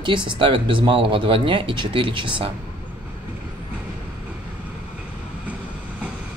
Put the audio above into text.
Составит без малого 2 дня и 4 часа.